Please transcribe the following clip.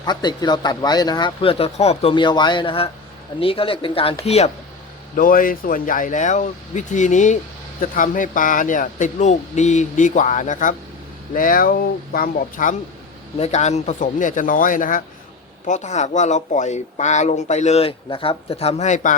พลาสติกที่เราตัดไว้นะฮะเพื่อจะครอบตัวเมียไว้นะฮะอันนี้ก็เรียกเป็นการเทียบ โดยส่วนใหญ่แล้ววิธีนี้จะทำให้ปลาเนี่ยติดลูกดีกว่านะครับ แล้วความบอบช้ำ ในการผสมเนี่ยจะน้อยนะฮะ เพราะถ้าหากว่าเราปล่อยปลาลงไปเลยนะครับ จะทำให้ปลา